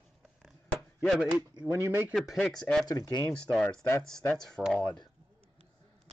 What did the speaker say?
Yeah, but when you make your picks after the game starts, that's fraud.